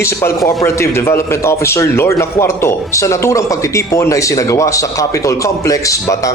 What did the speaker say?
Municipal Cooperative Development Officer Lorna Cuarto sa naturang pagtitipon na isinagawa sa Capitol Complex, Batangas.